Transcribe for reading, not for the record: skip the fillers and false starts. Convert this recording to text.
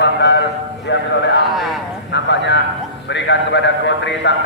Diambil oleh Amri, nampaknya berikan kepada Gotri sang.